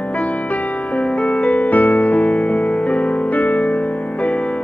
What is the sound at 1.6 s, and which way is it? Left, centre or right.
Music, left.